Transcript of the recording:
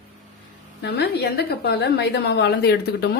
நம்ம எந்த கப்பால மைதா மாவு அளந்து எடுத்துக்கிட்டோமோ.